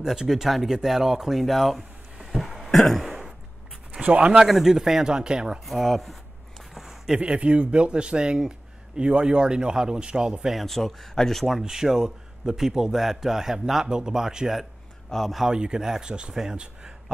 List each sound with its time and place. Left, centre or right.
0.0 s speech: centre
3.1 s a sound: centre
4.0 s a man's voice: right
5.7 s speech: centre
6.7 s a sound: centre
7.2 s speech: right
10.6 s speech: centre
11.4 s a man's voice: centre
14.6 s a sound: centre
15.4 s a man's voice: centre